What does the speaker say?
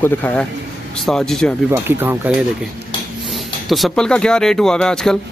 को दिखाया है उस्ताद जी जो अभी बाकी काम करें। देखें तो सप्पल का क्या रेट हुआ है आजकल?